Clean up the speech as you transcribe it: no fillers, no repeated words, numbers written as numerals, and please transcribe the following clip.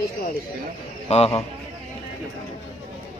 હા હા.